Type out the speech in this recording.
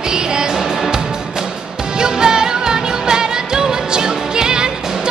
Beaten. You better run, you better do what you can.